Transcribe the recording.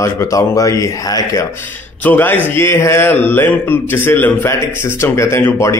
आज बताऊंगा ये है क्या। सो गाइज, ये है लिम्फ, जिसे लिम्फेटिक सिस्टम कहते हैं, जो बॉडी।